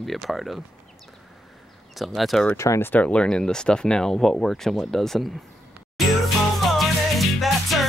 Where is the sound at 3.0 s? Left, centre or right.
Centre.